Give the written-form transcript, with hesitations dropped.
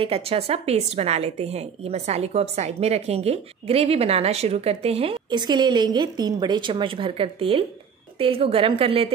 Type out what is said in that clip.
एक अच्छा सा पेस्ट बना लेते हैं। ये मसाले को अब साइड में रखेंगे। ग्रेवी बनाना शुरू करते हैं। इसके लिए लेंगे 3 बड़े चम्मच भरकर तेल। तेल को गरम कर लेते।